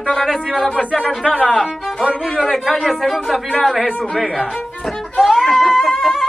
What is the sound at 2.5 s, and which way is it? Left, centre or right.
Speech, centre.